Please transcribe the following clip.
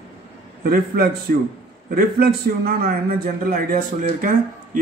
Reflexive. ரிஃப்ளெக்சிவ்னா நான் என்ன general idea சொல்லியிருக்கேன்?